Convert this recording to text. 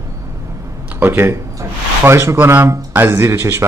Okay. خواهش می‌کنم از زیر چشم.